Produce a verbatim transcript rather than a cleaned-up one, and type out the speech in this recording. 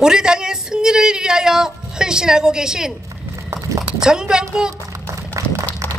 우리 당의 승리를 위하여 헌신하고 계신 정병국.